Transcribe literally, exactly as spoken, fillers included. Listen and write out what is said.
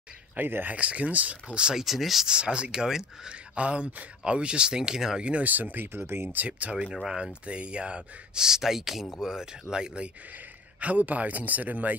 Hey there, Hexicans, Pulsatanists, how's it going? Um, I was just thinking how, you know, some people have been tiptoeing around the uh, staking word lately. How about instead of making